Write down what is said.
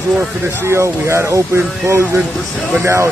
For the CO, we had open, closing, but now